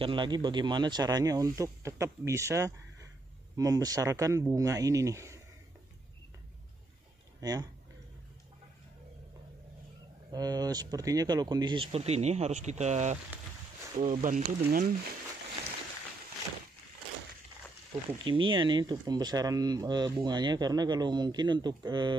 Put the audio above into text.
Lagi bagaimana caranya untuk tetap bisa membesarkan bunga ini nih ya. Sepertinya kalau kondisi seperti ini harus kita bantu dengan pupuk kimia nih untuk pembesaran bunganya, karena kalau mungkin untuk